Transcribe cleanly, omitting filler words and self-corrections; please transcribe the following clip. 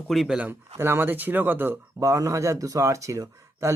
20 পেলাম। তাহলে আমাদের ছিল কত? 52,208 ছিল। তাহলে।